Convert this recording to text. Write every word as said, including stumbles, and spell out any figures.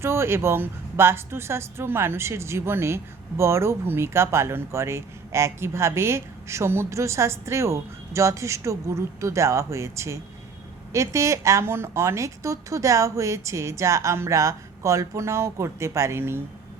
এবং বাস্তুশাস্ত্র মানুষের জীবনে বড় ভূমিকা পালন করে। একইভাবে সমুদ্রশাস্ত্রেও যথেষ্ট গুরুত্ব দেওয়া হয়েছে। এতে এমন অনেক তথ্য দেওয়া হয়েছে যা আমরা কল্পনাও করতে পারিনি।